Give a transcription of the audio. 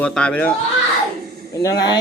ตัวตายไปแล้ว เป็นยังไง